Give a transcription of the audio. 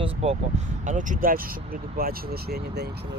Збоку. А ну чуть далі, щоб люди бачили, що я ніде нічого не.